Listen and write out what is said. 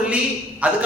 சொல்லி அதுக்கு.